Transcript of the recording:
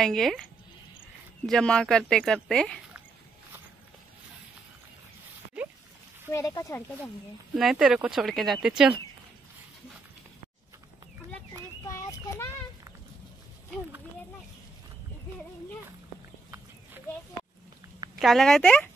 आएंगे जमा करते करते। मेरे को छोड़ के जाएंगे। नहीं, तेरे को छोड़ के जाते, चल। हम लोग ट्रिप पर आए थे ना, इधर है ना। क्या लगाए थे?